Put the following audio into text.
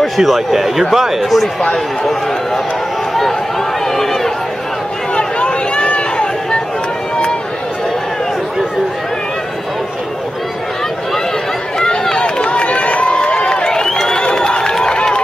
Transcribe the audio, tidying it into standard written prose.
Course you like that. You're biased. 25 and he's opening it up.